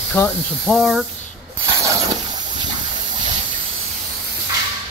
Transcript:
Cutting some parts.